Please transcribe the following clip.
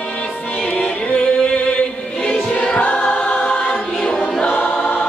Сирень вечерами у нас.